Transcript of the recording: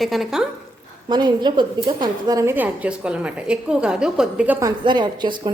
కనుక మనం ఇందులో కొద్దిగా పంచదార అనేది యాడ్ చేసుకోవాలన్నమాట. ఎక్కువ కాదు, కొద్దిగా పంచదార యాడ్ చేసుకుంటే.